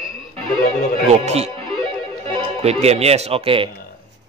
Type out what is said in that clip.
Goki. Quit game, yes, oke.